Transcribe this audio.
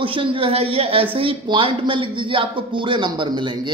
Question जो है ये ऐसे ही पॉइंट में लिख दीजिए, आपको पूरे नंबर मिलेंगे।